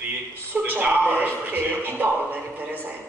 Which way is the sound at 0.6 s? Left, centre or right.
Right.